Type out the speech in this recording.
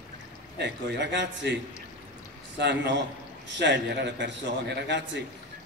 Ecco, i ragazzi sanno scegliere le persone, i ragazzi.